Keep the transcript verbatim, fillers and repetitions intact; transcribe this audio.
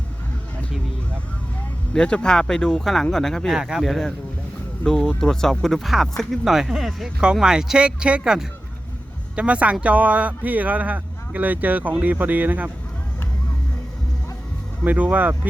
เหมือนทีวีครับ เดี๋ยวจะพาไปดูข้างหลังก่อนนะครับพี่ อ่าครับ เดี๋ยว ดูได้เลย ดูตรวจสอบคุณภาพสักนิดหน่อย ของใหม่เช็คเช็คกัน จะมาสั่งจอพี่เขานะฮะก็เลยเจอของดีพอดีนะครับ ไม่รู้ว่าพี่